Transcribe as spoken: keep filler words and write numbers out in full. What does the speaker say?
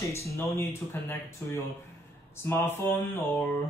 It no need to connect to your smartphone or.